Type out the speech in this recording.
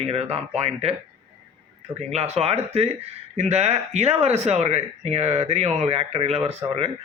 அப்படிங்கிறது தான் பாயிண்ட்டு. ஓகேங்களா? ஸோ அடுத்து இந்த இளவரசு அவர்கள், நீங்கள் தெரியும் உங்களுக்கு ஆக்டர் இளவரசு அவர்கள்.